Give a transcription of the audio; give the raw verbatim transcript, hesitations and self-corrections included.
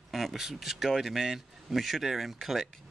All right, we'll just guide him in, and we should hear him click.